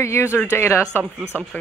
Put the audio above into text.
User data something something.